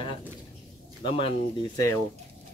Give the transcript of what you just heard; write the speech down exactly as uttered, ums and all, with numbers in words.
น้ำมันดีเซล